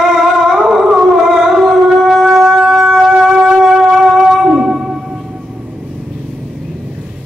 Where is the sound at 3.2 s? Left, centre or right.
Centre.